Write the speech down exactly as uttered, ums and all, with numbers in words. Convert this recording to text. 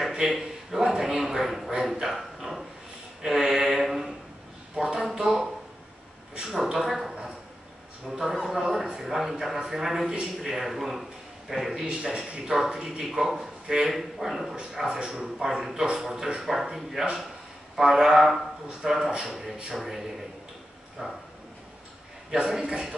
Que lo va teniendo en cuenta, ¿no? Eh, por tanto, es un autor recordado, es un autor recordado nacional e internacionalmente, y siempre hay algún periodista, escritor, crítico que, bueno, pues hace su par de dos o tres cuartillas para, pues, tratar sobre, sobre el evento. Claro. De Azorín casi